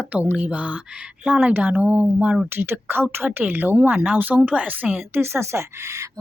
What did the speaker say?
3လေးပါ။လှလိုက်တာနော်မမတို့ဒီတစ်ခေါက်ထွက်တဲ့လုံးဝနောက်ဆုံးထွက်အဆင်အသစ်ဆက်ဆက်။